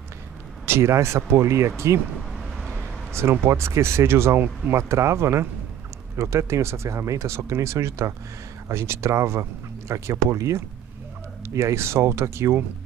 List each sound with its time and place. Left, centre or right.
0.7 s speech: right
2.3 s vehicle: centre
3.1 s speech: right